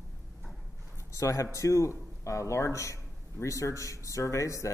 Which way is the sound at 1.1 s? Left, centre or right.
Left.